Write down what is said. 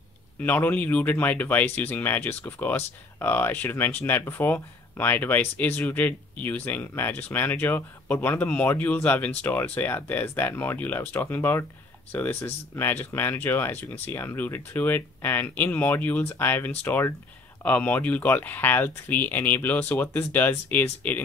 Not only rooted my device using Magisk, of course, I should have mentioned that before. My device is rooted using Magisk Manager, but one of the modules I've installed, so yeah, there's that module I was talking about. So this is Magisk Manager. As you can see, I'm rooted through it. And in modules, I've installed a module called HAL3 Enabler. So what this does is it